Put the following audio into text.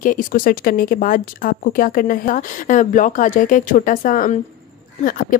है, इसको सर्च करने के बाद आपको क्या करना है, ब्लॉक आ जाएगा एक छोटा सा आपके।